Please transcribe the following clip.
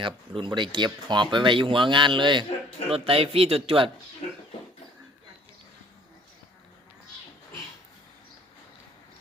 ครับรุ่นบ่ได้เก็บหอบไปไว้อยู่หัวงานเลย รถไถฟรีจวดๆ